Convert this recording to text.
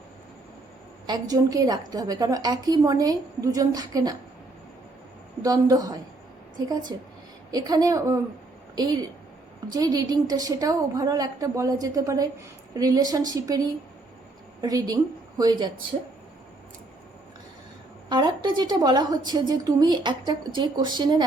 একজনকেই রাখতে হবে, কারণ একই মনে দুজন থাকে না, দ্বন্দ্ব হয়, ঠিক আছে? এখানে এই যে রিডিংটা সেটাও ওভারঅল একটা বলা যেতে পারে রিলেশনশিপেরই রিডিং হয়ে যাচ্ছে। আর একটা যেটা বলা হচ্ছে যে তুমি একটা যে কোশ্চেনের